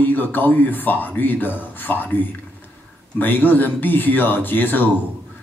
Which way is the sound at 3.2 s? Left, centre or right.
Left.